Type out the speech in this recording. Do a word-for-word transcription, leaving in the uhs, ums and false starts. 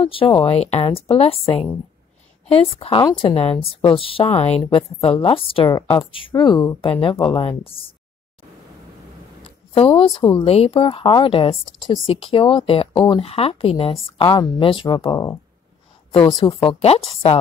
Joy and blessing. His countenance will shine with the luster of true benevolence. Those who labor hardest to secure their own happiness are miserable. Those who forget self.